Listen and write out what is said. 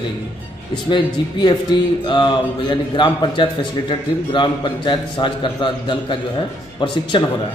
इसमें GPFT यानी ग्राम panchayat facilitator team, ग्राम पंचायत सहजकर्ता दल का जो है प्रशिक्षण हो रहा है।